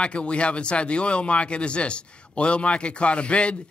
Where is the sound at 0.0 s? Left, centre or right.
Left.